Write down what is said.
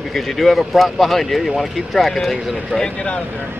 Because you do have a prop behind you. You want to keep track of things in a trike. Can't get out of there.